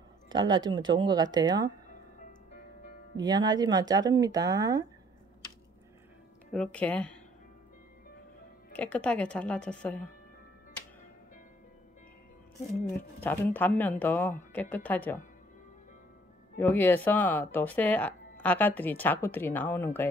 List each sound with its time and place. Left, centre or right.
0.3 s speech: centre
3.2 s speech: centre
6.5 s speech: centre
8.7 s speech: centre
13.2 s speech: centre
16.5 s speech: centre